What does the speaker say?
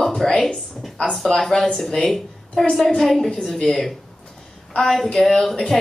Operates, as for life relatively, there is no pain because of you. I, the girl,